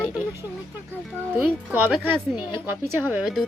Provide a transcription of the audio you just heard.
তুই কবে খাসনি? কফি চা হবে, এবার দুধ।